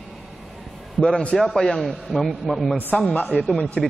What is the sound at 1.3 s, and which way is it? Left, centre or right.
A man's voice, centre.